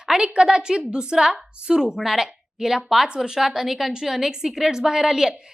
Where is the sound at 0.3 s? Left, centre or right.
Right.